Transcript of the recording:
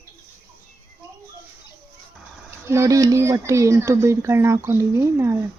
ನೋಡಿ, ಇಲ್ಲಿ ಒಟ್ಟು 8 ಬೀಡ್ಗಳನ್ನ ಹಾಕೊಂಡಿವಿ, 4.